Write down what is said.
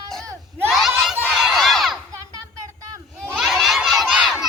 దండం పెడతాం.